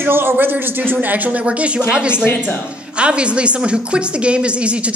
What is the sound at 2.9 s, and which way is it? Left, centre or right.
A man's voice, centre.